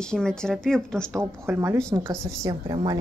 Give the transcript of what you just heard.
Химиотерапию, потому что опухоль малюсенькая, совсем прям маленькая.